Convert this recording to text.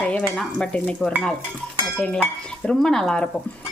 செய்ய வேணாம், பட் இன்றைக்கி ஒரு நாள் ஓகேங்களா, ரொம்ப நல்லாயிருக்கும்.